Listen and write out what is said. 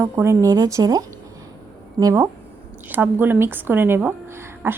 করে নেড়ে চেড়ে নেব, সবগুলো মিক্স করে নেব।